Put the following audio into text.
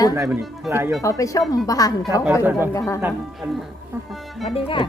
พูดอะไรมานี่ลายอยู่ เขาไปชมบ้านเขาไปกันค่ะ สวัสดีค่ะ